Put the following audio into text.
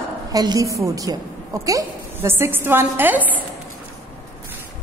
Healthy food here. Okay. The sixth one is.